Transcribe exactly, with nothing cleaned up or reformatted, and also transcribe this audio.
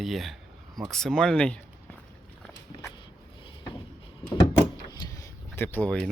Є максимальний тепловий.